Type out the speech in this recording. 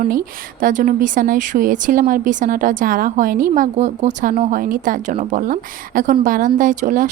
নেই, তার জন্য বিছানায় শুয়েছিলাম আর বিছানাটা ঝাড়া হয়নি বা গোছানো হয়নি, তার জন্য বললাম। এখন বারান্দায় চলে।